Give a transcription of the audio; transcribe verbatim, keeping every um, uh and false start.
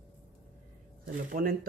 Se lo ponen